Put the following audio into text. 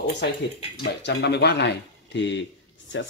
Mẫu xay thịt 750W này thì sẽ.